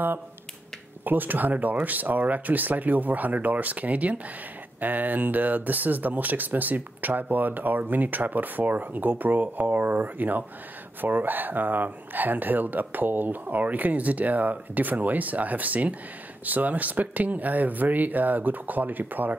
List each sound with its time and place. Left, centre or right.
1.0 s speech: right